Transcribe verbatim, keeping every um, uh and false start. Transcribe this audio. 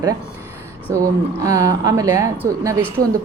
So ಆಮೇಲೆ so ನಾವೆಷ್ಟು ಒಂದು.